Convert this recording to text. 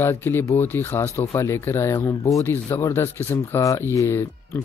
के लिए बहुत ही ख़ास तोहफ़ा लेकर आया हूँ। बहुत ही ज़बरदस्त किस्म का ये।